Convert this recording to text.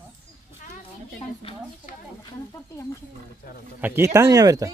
Aquí están, ya, Berta.